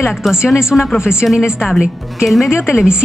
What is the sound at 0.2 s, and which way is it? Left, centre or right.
Speech, centre.